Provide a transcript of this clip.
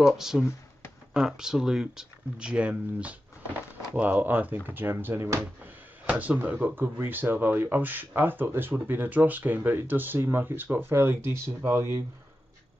Got some absolute gems. Well, I think are gems anyway. And some that have got good resale value. I thought this would have been a dross game, but it does seem like it's got fairly decent value.